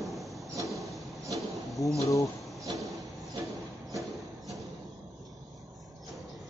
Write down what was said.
Bumro.